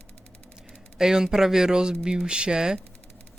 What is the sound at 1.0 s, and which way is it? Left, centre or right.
Speech, centre.